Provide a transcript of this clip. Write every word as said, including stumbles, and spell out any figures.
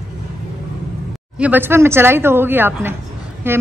ये बचपन में चलाई तो होगी आपने। ये।